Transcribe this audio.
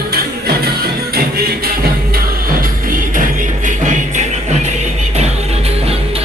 (no speech)